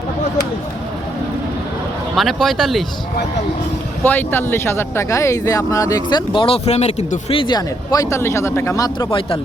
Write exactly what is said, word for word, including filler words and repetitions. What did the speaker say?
মানে পঁয়তাল্লিশ, পঁয়তাল্লিশ হাজার টাকা। এই যে আপনারা দেখছেন বড় ফ্রেমের কিন্তু ফ্রিজিয়ানের পঁয়তাল্লিশ হাজার টাকা, মাত্র পঁয়তাল্লিশ।